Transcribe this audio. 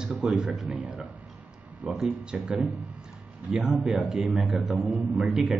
इसका कोई इफेक्ट नहीं आ रहा। वाकई चेक करें, यहाँ पे आके मैं करता हूँ मल्टी।